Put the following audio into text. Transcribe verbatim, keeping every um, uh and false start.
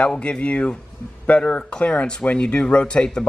That will give you better clearance when you do rotate the